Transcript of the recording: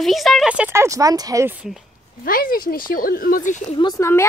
Wie soll das jetzt als Wand helfen? Weiß ich nicht. Hier unten muss ich muss noch mehr.